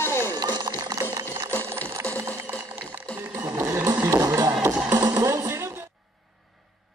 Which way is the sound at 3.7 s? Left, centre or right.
Right.